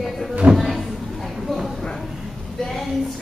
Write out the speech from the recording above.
It's a really nice, like, boom. Then.